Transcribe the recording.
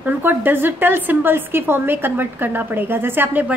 उनको digital symbols की form में कन्वर्ट करना पड़ेगा। जैसे आपने